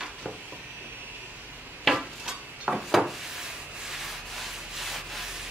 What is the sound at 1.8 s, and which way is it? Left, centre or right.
Dishes, centre.